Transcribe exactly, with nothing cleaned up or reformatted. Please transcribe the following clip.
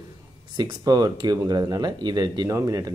Six power க்யூபுங்கிறதுனால இதை denominator.